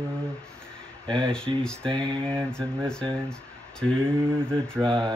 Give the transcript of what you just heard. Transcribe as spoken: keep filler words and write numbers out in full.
As she stands and listens to the dry.